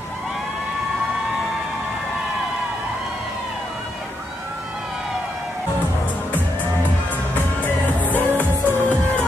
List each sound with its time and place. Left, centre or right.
7.6 s music: left